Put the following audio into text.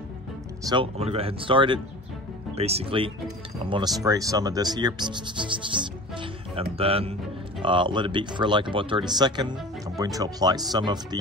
So I'm gonna go ahead and start it. Basically, I'm gonna spray some of this here, and then let it be for like about 30 seconds. I'm going to apply some of the